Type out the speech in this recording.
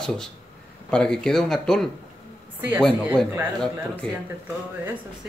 Para que quede un atol. Sí, bueno, bueno, claro, ¿verdad? Claro, porque sí, ante todo eso, sí.